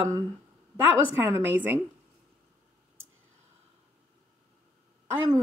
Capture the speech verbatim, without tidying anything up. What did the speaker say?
Um, that was kind of amazing. I'm